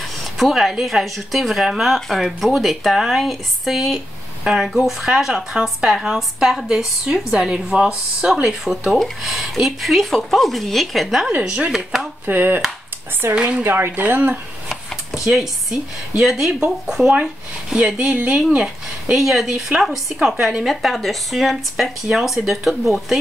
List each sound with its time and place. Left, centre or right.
0.4 s speech: centre
8.5 s speech: centre
11.7 s speech: centre
12.3 s speech: right
13.3 s speech: right
13.6 s speech: right
15.2 s speech: centre; by 18.2 s right
18.2 s speech: right
19.1 s speech: centre
20.2 s speech: centre
20.8 s speech: centre